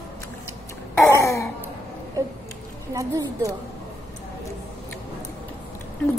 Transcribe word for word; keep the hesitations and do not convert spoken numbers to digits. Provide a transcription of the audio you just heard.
Na duzu.